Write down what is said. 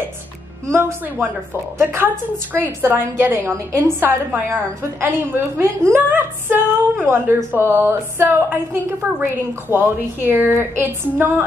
Mostly wonderful. The cuts and scrapes that I'm getting on the inside of my arms with any movement, not so wonderful. So I think if we're rating quality here, it's not